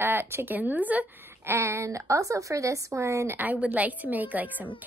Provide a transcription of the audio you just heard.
chickens. And also for this one, I would like to make like some